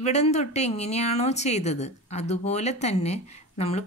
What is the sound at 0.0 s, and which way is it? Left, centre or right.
Speech, centre.